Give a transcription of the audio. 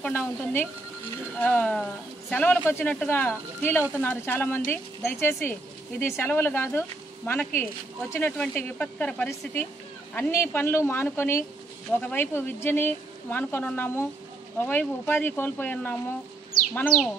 ఉంటుంది. సెలవులకు వచ్చినట్టుగా ఫీల్ అవుతున్నారు చాలామంది. దయచేసి ఇది సెలవులు కాదు, మనకి వచ్చినటువంటి విపత్కర పరిస్థితి. అన్ని పనులు మానుకొని ఒకవైపు విద్యని మానుకొని ఉన్నాము, ఒకవైపు ఉపాధి కోల్పోయి ఉన్నాము. మనము.